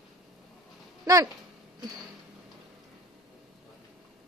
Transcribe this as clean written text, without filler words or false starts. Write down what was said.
那。